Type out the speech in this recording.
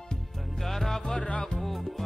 Kan garaa warraaquu.